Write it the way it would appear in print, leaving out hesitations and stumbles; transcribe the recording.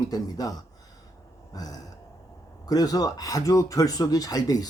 됩니다. 그래서 아주 결속이 잘 돼 있어요.